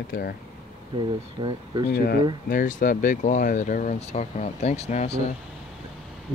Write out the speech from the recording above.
Right there. There it is, right? There's Jupiter. There's that big lie that everyone's talking about. Thanks, NASA. Yeah.